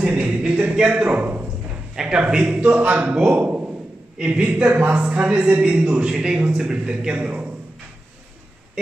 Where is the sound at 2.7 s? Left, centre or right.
Right.